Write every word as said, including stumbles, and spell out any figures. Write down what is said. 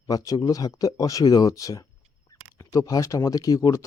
বাচ্চাগুলো থাকতে অসুবিধা হচ্ছে। তো ফার্স্ট আমাদের কী করতে